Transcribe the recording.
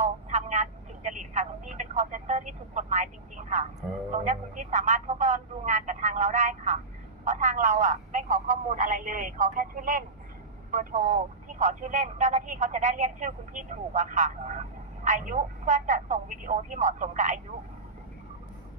ทำงานสุจริตค่ะคุณพี่เป็น call center ที่ถูกกฎหมายจริงๆค่ะ ตรงเนี้ยคุณพี่สามารถทดลองดูงานกับทางเราได้ค่ะ เพราะทางเราอ่ะไม่ขอข้อมูลอะไรเลย ขอแค่ชื่อเล่น เบอร์โทรที่ขอชื่อเล่นเจ้าหน้าที่เขาจะได้เรียกชื่อคุณพี่ถูกอะค่ะ อายุเพื่อจะส่งวิดีโอที่เหมาะสมกับอายุ